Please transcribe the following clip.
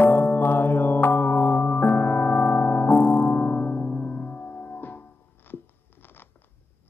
Of my own.